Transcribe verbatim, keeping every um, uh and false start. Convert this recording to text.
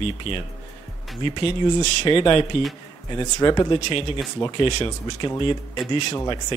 V P N. V P N uses shared I P and it's rapidly changing its locations, which can lead additional like